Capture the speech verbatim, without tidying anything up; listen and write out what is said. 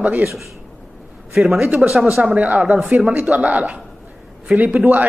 Bagi Yesus. Firman itu bersama-sama dengan Allah dan firman itu adalah Allah. Filipi dua.